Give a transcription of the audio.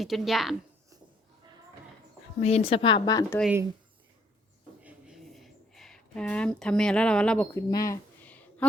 จนย่าน มาเห็นสภาพบ้านตัวเอง ถ้าแม่แล้วเราว่าเราบ่ขึ้นมา เฮา